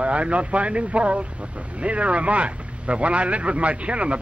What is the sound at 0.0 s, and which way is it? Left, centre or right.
A man's voice, right.